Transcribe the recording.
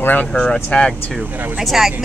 Around her tag too. My tag.